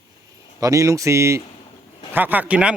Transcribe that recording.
ตอนนี้ลุงซี พักกินน้ำ